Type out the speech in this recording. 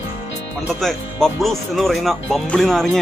പണ്ടത്തെ ബബ്ലൂസ് എന്ന് പറയുന്ന ബമ്പിളി നാരങ്ങ.